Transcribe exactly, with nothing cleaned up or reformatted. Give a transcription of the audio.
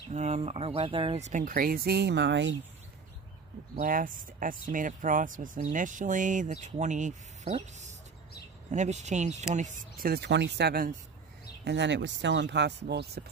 Um, our weather has been crazy. My last estimated frost was initially the twenty-first, and it was changed twenty to the twenty-seventh, and then it was still impossible to